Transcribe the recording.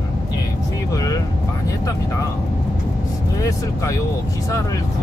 예, 구입을 많이 했답니다. 왜 했을까요? 기사를.